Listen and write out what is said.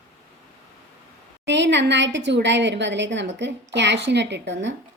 നെയ്യ് നന്നായിട്ട് ചൂടായി വരുമ്പോൾ അതിലേക്ക് നമുക്ക് കാഷ്യൂനട്ട് ഇട്ടൊന്ന്